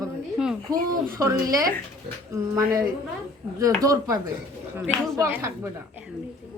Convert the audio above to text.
খুব শরীরে মানে জোর পাবে, দুর্বল থাকবে না।